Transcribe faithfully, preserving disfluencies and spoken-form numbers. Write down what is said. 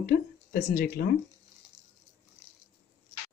போட்டு பிசைஞ்சிக்கலாம்.